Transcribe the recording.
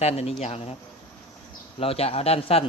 สั้นอันนี้ยาวนะครับ เราจะเอาด้านสั้น